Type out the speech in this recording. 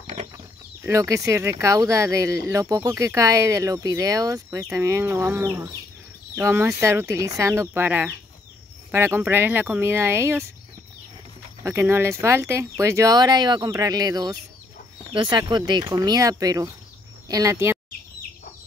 Lo que se recauda de lo poco que cae de los videos, pues también lo vamos a estar utilizando para comprarles la comida a ellos, para que no les falte. Pues yo ahora iba a comprarle dos sacos de comida, pero en la tienda.